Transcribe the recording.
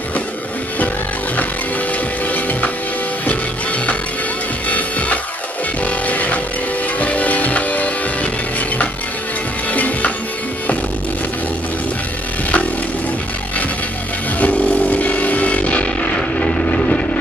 (no speech)